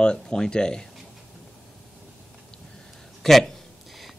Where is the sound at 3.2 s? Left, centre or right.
Centre.